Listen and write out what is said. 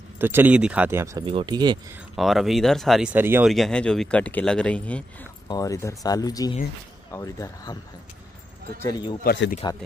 तो चलिए दिखाते हैं आप सभी को, ठीक है। और अभी इधर सारी सरियाँ वरियाँ हैं जो भी कट के लग रही हैं, और इधर सालू जी हैं और इधर हम हैं। तो चलिए ऊपर से दिखाते हैं।